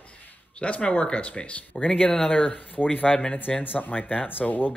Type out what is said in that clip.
So that's my workout space. We're gonna get another 45 minutes in, something like that. So it will